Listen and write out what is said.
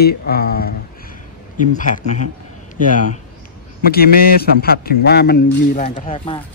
Impact นะฮะ Yeah เมื่อกี้ไม่สัมผัสถึงว่ามันมีแรงกระแทกมาก